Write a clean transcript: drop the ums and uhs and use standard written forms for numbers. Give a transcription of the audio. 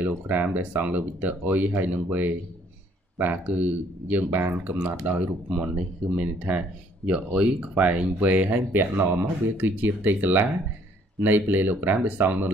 ឡូក្រាមដែលសង់លើ vecteur U ហើយនិង V បាទគឺយើងបានកំណត់ដោយរូបមន្តនេះគឺមានន័យថាយក U ខ្វែង V ហើយពាក់ណមកវាគឺជាផ្ទៃក្រឡានៃប៉ាឡេឡូក្រាមដែលសង់នៅ